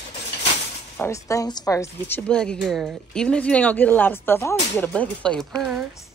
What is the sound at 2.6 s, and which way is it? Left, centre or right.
Speech, centre.